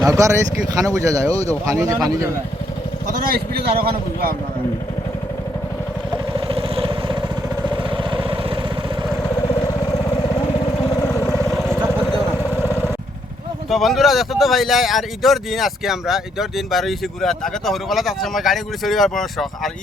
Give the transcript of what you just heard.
নৌকার রেস কি খানো বোঝা যায়, ওই তো পানি যে পানি যে। কতটা স্পিডে আর ওখানে বুঝবো আপনারা। তো বন্ধুরা, দেখতে তো পাইলাই, আর ঈদর দিন আজকে আমরা ঈদর দিন বার হইছি ঘুরাত। আগে তো সৰুবেলা থাকতে সময় গাড়ি গুড়ি চড়িবার বড় শখ আর।